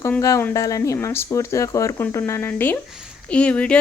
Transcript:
సుఖంగా ఉండాలని మనస్ఫూర్తిగా కోరుకుంటున్నానండి. ఈ వీడియో.